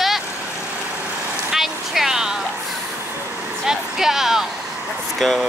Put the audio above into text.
Ancol. Let's go. Let's go.